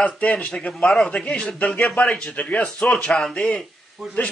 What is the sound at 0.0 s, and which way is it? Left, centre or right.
Speech, left.